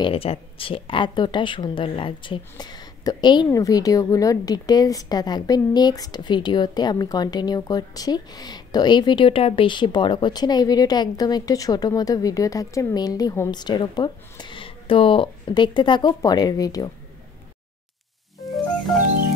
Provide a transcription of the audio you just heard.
বেড়ে যাচ্ছে, এতটা সুন্দর লাগছে। তো এই ভিডিওগুলোর ডিটেলসটা থাকবে নেক্সট ভিডিওতে, আমি কন্টিনিউ করছি। তো এই ভিডিওটা আর বেশি বড় করছি না, এই ভিডিওটা একদম একটু ছোটো মতো ভিডিও থাকছে, মেনলি হোমস্টের ওপর। তো দেখতে থাকো পরের ভিডিও।